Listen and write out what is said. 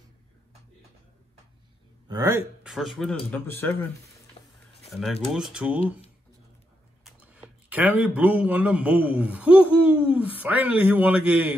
All right, first winner is number 7. And that goes to Cammy Blue on the move. Woohoo! Finally, he won a game.